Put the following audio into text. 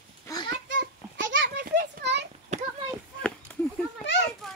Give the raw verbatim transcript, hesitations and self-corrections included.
I got, the, I got my first one. I got my first. I got my first one.